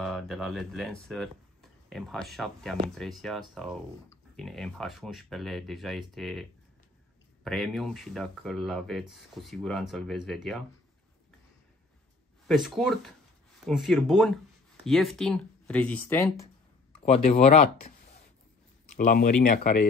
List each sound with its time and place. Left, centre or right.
0.0 s speech: centre
7.4 s speech: centre
12.4 s speech: centre
17.0 s speech: centre
18.9 s speech: left